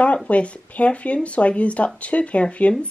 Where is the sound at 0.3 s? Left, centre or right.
Left.